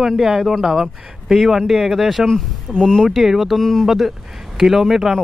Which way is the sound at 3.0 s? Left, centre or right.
Centre.